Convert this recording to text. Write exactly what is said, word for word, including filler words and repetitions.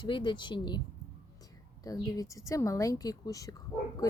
Вийде чи ні. Так, дивіться, це маленький кущик.